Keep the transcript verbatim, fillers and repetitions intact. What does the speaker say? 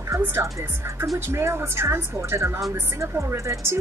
Post Office, from which mail was transported along the Singapore River to